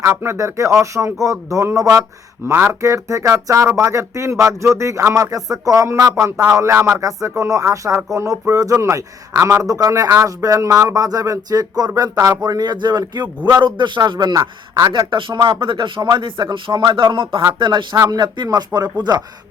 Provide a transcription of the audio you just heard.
আপনাদেরকে অসংখ্য ধন্যবাদ। মার্কেট থেকে 4 ভাগের 3 ভাগ যদি আমার কাছে কম না পান তাহলে আমার কাছে কোনো আসার কোনো প্রয়োজন নাই। আমার দোকানে আসবেন, মাল বাজাবেন, চেক করবেন, তারপরে নিয়ে যাবেন। কেউ ঘোরার উদ্দেশ্যে আসবেন না। আগে একটা সময় আপনাদেরকে সময় দিচ্ছি, এখন সময় দেওয়ার মতো হাতে নাই। সামনে 3 মাস পরে পূজা।